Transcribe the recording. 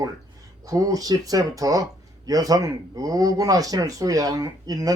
90세부터 여성 누구나 신을 수 있는.